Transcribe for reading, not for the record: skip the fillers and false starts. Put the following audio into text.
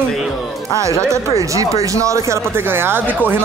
Ah, eu já até perdi. Perdi na hora que era pra ter ganhado e corri na